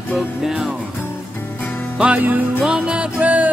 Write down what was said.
Broke now. Are you on that road?